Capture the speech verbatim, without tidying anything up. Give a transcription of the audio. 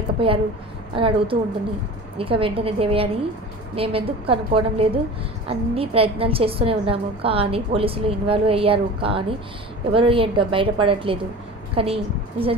లేకపోయారు అని అడుగుతూ ఉంటుంది. ఇక వెంటనే దేవయాని, మేమెందుకు కనుక్కోవడం లేదు, అన్ని ప్రయత్నాలు చేస్తూనే ఉన్నాము, కానీ పోలీసులు ఇన్వాల్వ్ అయ్యారు, కానీ ఎవరు ఏంటో బయటపడట్లేదు, కానీ నిజం.